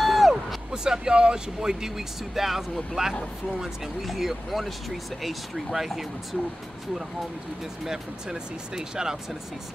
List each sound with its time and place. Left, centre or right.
0.0 s a sound: centre
0.7 s speech: right
7.8 s speech: right